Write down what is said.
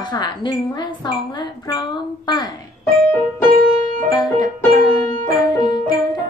ค่ะ1และ2และพร้อมไป ปะดะปะปะดีดาดา